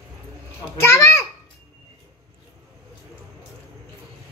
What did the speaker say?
चावल।